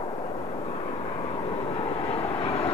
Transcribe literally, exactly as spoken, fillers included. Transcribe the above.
(no speech)